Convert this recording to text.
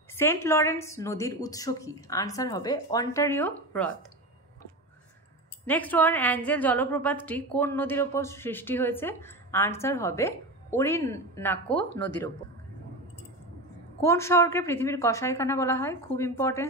Saint Lawrence নদীর উৎস কি? আনসার হবে অন্টারিও হ্রদ। নেক্সট ওয়ান, অ্যাঞ্জেল জলপ্রপাতটি কোন নদীর ওপর সৃষ্টি হয়েছে? আনসার হবে ওরিনোকো নদীর ওপর। কোন শহরকে পৃথিবীর কসাইখানা বলা হয়? খুব ইম্পর্টেন্ট।